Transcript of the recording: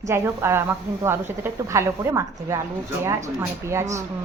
যাই হোক, আর আমাকে কিন্তু আলু সেদ্ধটা একটু ভালো করে মাখতে হবে। আলু পেঁয়াজ, মানে পেঁয়াজ।